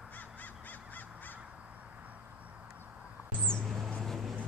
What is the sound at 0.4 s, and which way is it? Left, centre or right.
Crow, left.